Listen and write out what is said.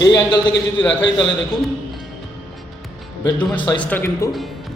এই অ্যাঙ্গেল থেকে যদি দেখাই তাহলে দেখুন বেডরুমের সাইজটা কিন্তু।